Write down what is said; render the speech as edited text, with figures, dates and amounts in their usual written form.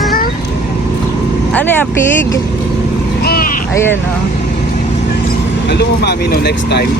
Ano yan, pig? Ayan, oh. Alam mo, mami, no, next time.